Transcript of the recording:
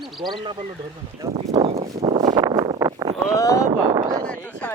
গরম না পড়লে ধরবে না। ও বাবা।